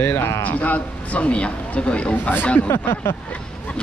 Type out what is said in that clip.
啦。其他送你啊，这个500，这样500。